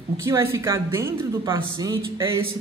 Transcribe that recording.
O que vai ficar dentro do paciente é esse